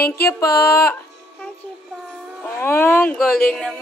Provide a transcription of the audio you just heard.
Thank you po. Thank you po. Oh, galing naman.